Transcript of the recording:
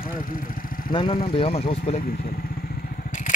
نہ، نہ، نہ، بھئی، ہم اس کو لگی انشاءاللہ۔